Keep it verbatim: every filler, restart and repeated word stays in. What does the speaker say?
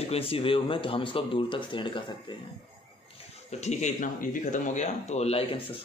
Frequency wave में, तो हम इसको अब दूर तक सेंड कर सकते हैं। तो ठीक है, इतना ये भी खत्म हो गया। तो like and subscribe.